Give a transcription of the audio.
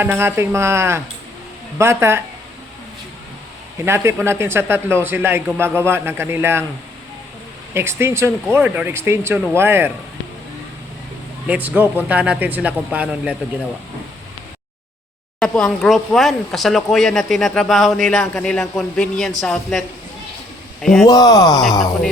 Ng ating mga bata, hinati po natin sa tatlo, sila ay gumagawa ng kanilang extension cord or extension wire. Let's go, puntahan natin sila kung paano nila ito ginawa. Ito po ang Group 1, kasalukuyan na tinatrabaho nila ang kanilang convenience outlet. Ayan, Wow! connect na po.